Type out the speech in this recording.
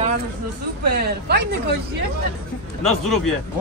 Janusz, no super, fajny gość, nie? Na zdrowie.